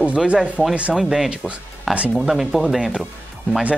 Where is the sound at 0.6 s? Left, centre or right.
Left.